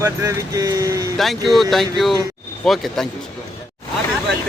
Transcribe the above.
Birthday Vicky. Thank you, thank you. Okay, thank you sir. Happy birthday.